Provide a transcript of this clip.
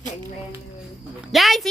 แข็งแรงเลย ยาย